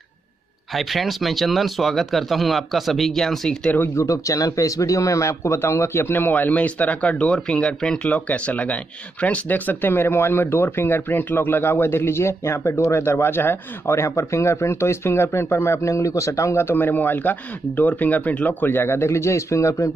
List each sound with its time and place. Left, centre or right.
0.7 s speech: centre
3.9 s speech: left